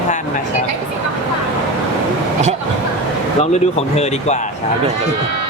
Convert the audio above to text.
ท่านนะครับ ให้พี่ซีร้องให้ฟัง ลองฤดูของเธอดีกว่าครับฤดูของเธอดีกว่า